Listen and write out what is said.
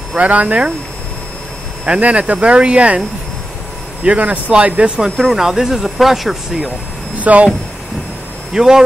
Right on there. And then at the very end, you're going to slide this one through. Now this is a pressure seal. So you've already